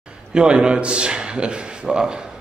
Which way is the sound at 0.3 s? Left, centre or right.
Centre.